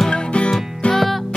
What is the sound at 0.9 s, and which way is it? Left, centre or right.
Music, centre.